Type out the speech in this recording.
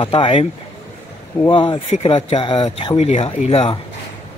مطاعم، والفكرة تاع تحويلها إلى.